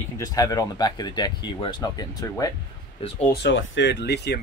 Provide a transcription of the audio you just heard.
You can just have it on the back of the deck here where it's not getting too wet. There's also a third lithium